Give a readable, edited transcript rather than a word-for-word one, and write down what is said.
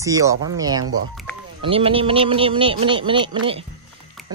ซีออกมาแมงบ่ มานี่ มานี่ มานี่ มานี่ มานี่ มานี่ มานี่ มานี่